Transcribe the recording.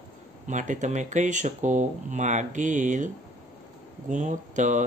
માટે તમે કહી શકો માગેલ ગુણોત્તર.